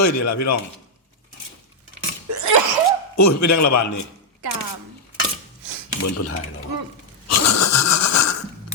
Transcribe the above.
ยนี่ล่ะพี่น้อง อุ้ยเป็นยังระบาดนี่ กาม เหมือนเพิ่นหายแล้ว